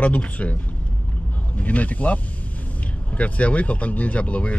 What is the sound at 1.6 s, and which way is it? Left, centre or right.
Speech, left.